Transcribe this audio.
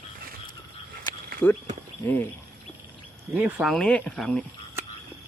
ปึ๊ดนี่ ทีนี้ฝั่งนี้ฝั่งนี้